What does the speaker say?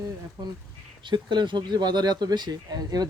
এখন শীতকালীন সবজি বাজারে এত বেশি। এবার।